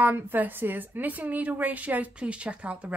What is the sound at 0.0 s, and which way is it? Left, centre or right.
A woman's voice, right.